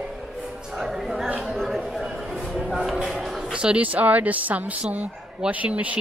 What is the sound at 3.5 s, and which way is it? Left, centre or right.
Speech, centre.